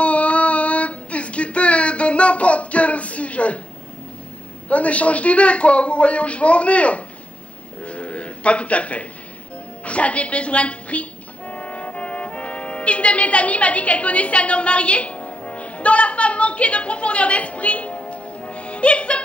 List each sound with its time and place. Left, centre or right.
0.0 s child singing: left
4.6 s a man's voice: left
7.8 s a sound: left
9.8 s speech: left